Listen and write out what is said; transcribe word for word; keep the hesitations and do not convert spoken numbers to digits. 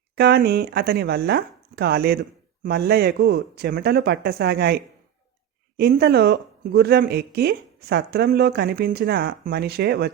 కానీ అతని వల్ల కాలేదు. మల్లయ్యకు చెమటలు పట్టసాగాయి. ఇంతలో గుర్రం ఎక్కి సత్రంలో కనిపించిన మనిషే.